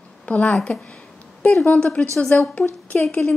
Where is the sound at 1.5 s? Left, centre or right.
Centre.